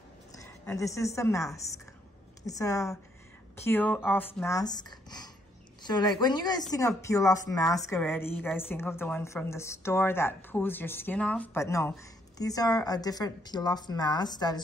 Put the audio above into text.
And this is the mask. It's a peel off mask. So like when you guys think of peel off mask already, you guys think of the one from the store that pulls your skin off. But no, these are a different peel off mask that is